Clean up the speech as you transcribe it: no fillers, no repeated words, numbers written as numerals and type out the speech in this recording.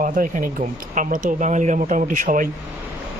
দাওয়া এখানে ঘুম। আমরা তো বাঙালিরা মোটামুটি সবাই।